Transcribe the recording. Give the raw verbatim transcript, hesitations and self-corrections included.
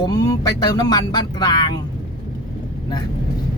ผมไปเติมน้ำมันบ้านกลาง นะ